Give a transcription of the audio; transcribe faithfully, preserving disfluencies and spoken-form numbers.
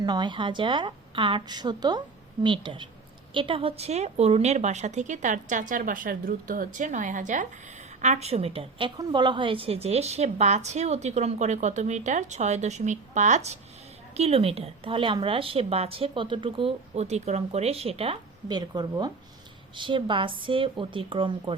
নয় হাজার আটশত মিটার। এটা হচ্ছে অরুণের বাসা থেকে তার চাচার বাসার দূরত্ব হচ্ছে নয় হাজার আটশো মিটার। এখন বলা হয়েছে যে সে বাসে অতিক্রম করে কত মিটার? ছয় দশমিক পাঁচ কিলোমিটার। তাহলে আমরা সে বাসে কতটুকু অতিক্রম করে সেটা বের করব। সে বাসে অতিক্রম করে।